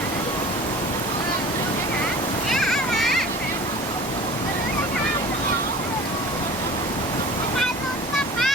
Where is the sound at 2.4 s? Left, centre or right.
Centre.